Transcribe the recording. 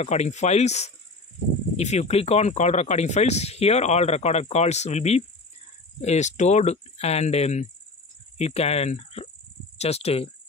Recording files. If you click on call recording files, here all recorded calls will be stored, and you can just